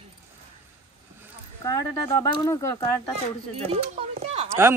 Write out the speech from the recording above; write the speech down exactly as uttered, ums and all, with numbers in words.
କାର୍ଡଟା ଦବାକୁ ନା କାର୍ଡଟା କୋଉଠି ସେ?